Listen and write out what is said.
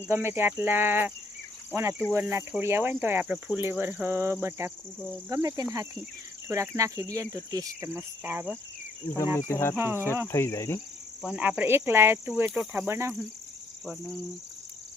ગમે તે આટલા ઓના તુવરના ઠોરિયા હોય ને તો આપણે ફુલેવર હ, બટાકું હ, ગમે તેને હાથી થોડાક નાખી દઈએ ને તો ટેસ્ટ મસ્ત આવે. ગમે તે હાથી સેટ થઈ જાય ને. પણ આપણે એકલા તુવેર ટોઠા બનાવું પણ.